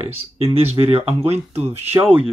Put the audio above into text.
In this video, I'm going to show you